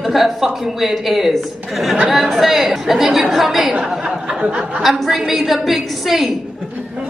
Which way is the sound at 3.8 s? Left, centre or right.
Right.